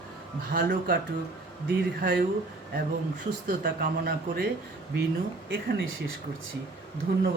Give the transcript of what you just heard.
ভালো কাটুক, দীর্ঘায়ু এবং সুস্থতা কামনা করে বিনু এখানে শেষ করছি। ধন্যবাদ।